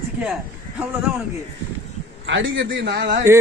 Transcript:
அவ்வளவுதான் உனக்கு. அடிக்கிறதுக்கு நானா?